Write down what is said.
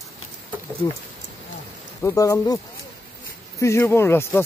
To taikhan tu fisher pond rasta.